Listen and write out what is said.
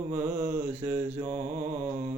Saison.